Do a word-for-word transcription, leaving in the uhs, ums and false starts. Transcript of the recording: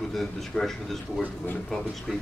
Within the discretion of this board to limit public speaking.